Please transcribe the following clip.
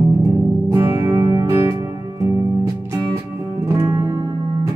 (no speech)